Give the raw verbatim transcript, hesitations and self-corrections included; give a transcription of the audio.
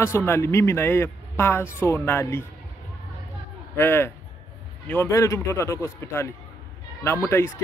Personally, mimi na yeye personally. Eh, niombeeni tu mtoto atoke hospitali na mtaisikia.